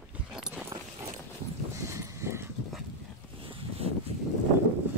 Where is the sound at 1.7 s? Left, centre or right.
Right.